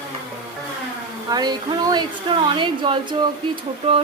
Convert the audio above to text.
আর এখানেও এক্সট্রা অনেক জলচৌকি, ছোট।